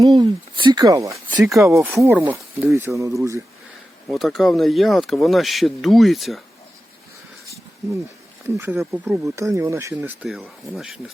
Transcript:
Ну, цікава, цікава форма. Дивіться воно, друзі. Отака в неї ягодка, вона ще дується. Ну, зараз я попробую. Та ні, вона ще не стигла. Вона ще не